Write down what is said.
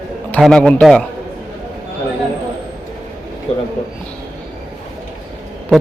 থানা কোনটা? কল্যাণপুর।